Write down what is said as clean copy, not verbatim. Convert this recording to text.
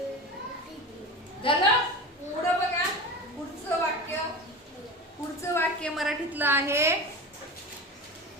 झालं? पुढं बघा, पुढचं वाक्य. पुढचं वाक्य मराठीतलं आहे.